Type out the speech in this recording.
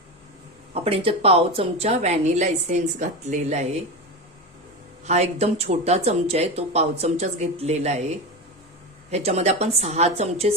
आपण याच्यात पाव चमचा व्हॅनिला इसेन्स घातलेला आहे. हा एकदम छोटा चमचा आहे, तो पाव चमचाच घेतलेला आहे. ह्याच्यामध्ये आपण 6 चमचे.